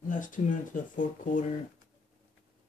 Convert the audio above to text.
Last 2 minutes of the fourth quarter.